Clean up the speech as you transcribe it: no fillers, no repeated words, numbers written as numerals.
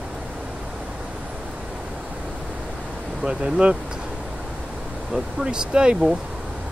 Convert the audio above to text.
But they look pretty stable.